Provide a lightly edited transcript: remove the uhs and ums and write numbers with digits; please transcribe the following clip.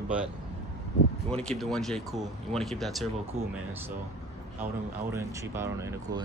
But you want to keep the 1J cool. You want to keep that turbo cool, man. So I wouldn't cheap out on the intercooler.